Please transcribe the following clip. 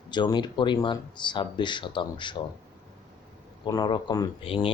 জমির পরিমাণ 26 শতাংশ। কোনো রকম ভেঙে।